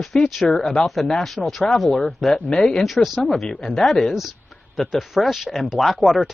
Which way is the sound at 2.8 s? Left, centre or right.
Centre.